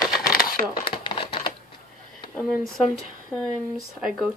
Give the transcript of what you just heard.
So, and then sometimes I go